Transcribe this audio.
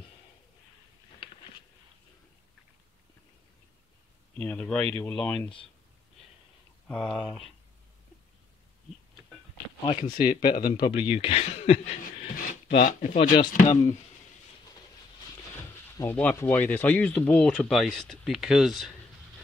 Yeah, the radial lines. I can see it better than probably you can. But if I just, I'll wipe away this. I use the water-based because